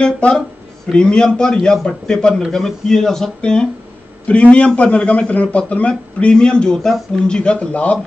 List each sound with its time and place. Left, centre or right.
0.0 s a man's voice: centre